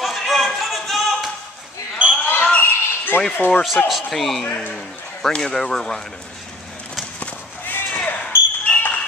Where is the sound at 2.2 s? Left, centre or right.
Left.